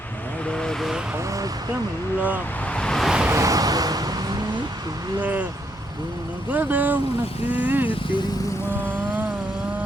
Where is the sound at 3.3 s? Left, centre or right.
Right.